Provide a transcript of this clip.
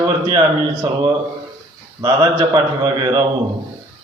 वरती आम्ही सर्व दादांच्या पाठीमागे राहून.